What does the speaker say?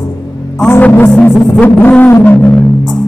Alle müssen sich bemühen.